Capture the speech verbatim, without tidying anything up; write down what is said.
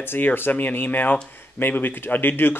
Etsy or send me an email. Maybe we could, I do do